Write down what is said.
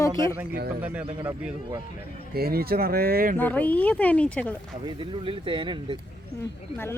ഇപ്പം തന്നെ അതങ്ങ് ഡബ് ചെയ്ത് പോകാത്തില്ല. തേനീച്ച നിറയെ ഉണ്ട്. നിറയെ തേനീച്ചകൾ. അപ്പൊ ഇതിന്റെ ഉള്ളിൽ തേനുണ്ട്. നല്ല.